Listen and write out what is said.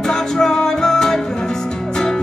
I try my best.